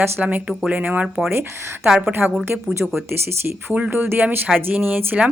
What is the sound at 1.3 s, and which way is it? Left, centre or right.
Speech, right.